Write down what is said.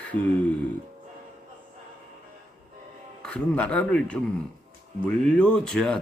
그런 나라를 좀 물려줘야.